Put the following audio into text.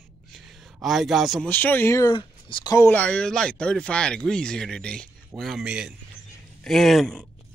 All right, guys, so I'm gonna show you here. It's cold out here. It's like 35 degrees here today where I'm at. And